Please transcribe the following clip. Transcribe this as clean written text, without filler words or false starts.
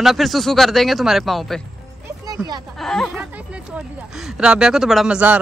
ना फिर सुसु कर देंगे तुम्हारे पाँव पे। इसने किया था, तो इसने छोड़ दिया। राबिया को तो बड़ा मजा आ रहा।